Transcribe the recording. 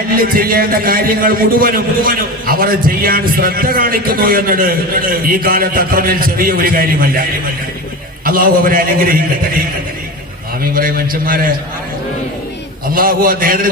ചെയ്യേണ്ട കാര്യങ്ങൾ മുഴുവനും അവർ ചെയ്യാൻ ശ്രദ്ധ കാണിക്കുന്നു എന്നത് ഈ കാലത്ത് അത്രമേൽ ചെറിയ ഒരു കാര്യമല്ല. അള്ളാഹു അവരെ അനുഗ്രഹിക്കട്ടെ. ആമീൻ പറയും മനുഷ്യന്മാരെ. അള്ളാഹു ആ നേതൃ.